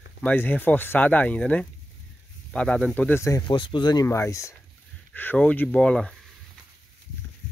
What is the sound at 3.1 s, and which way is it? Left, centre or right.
Speech, left.